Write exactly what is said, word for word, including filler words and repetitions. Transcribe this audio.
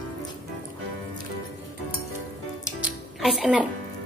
A S M R.